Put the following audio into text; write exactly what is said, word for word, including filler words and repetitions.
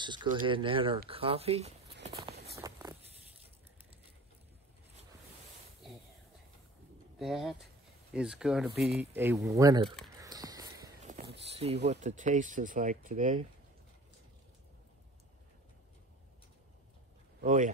Just go ahead and add our coffee. And that is going to be a winner. Let's see what the taste is like today. Oh yeah.